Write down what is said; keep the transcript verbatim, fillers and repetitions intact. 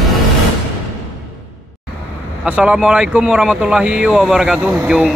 Assalamualaikum warahmatullahi wabarakatuh. Jumpa.